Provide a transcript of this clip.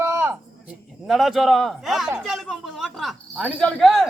என்னடா சோரம்? அடிச்சாலுக்கு 9 ஓட்டுறா. அனிச்சாலுக்கு.